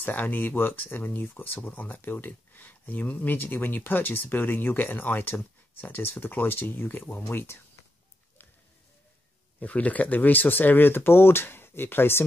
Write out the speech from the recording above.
That only works when you've got someone on that building. And you immediately, when you purchase the building, you'll get an item, such as for the cloister, you get 1 wheat. If we look at the resource area of the board, it plays similar.